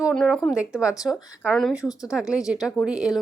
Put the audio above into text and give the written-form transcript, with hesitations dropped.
অন্যরকম দেখতে পাচ্ছ, কারণ আমি সুস্থ থাকলেই যেটা করি।